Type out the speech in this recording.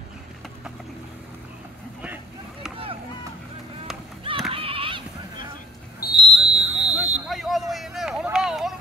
Why you all the way in there? On the ball, on the